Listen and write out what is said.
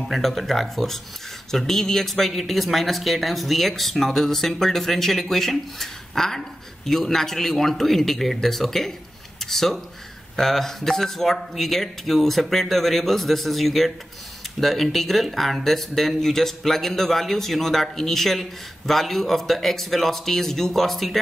Component of the drag force. So dvx by dt is minus k times vx. Now this is a simple differential equation, and you naturally want to integrate this. Okay, so this is what you get. You separate the variables. This is, you get the integral, and this, then you just plug in the values. You know that initial value of the x velocity is u cos theta.